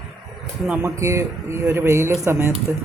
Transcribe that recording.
നമുക്ക് ഈ ഒരു വെയിൽ സമയത്ത്.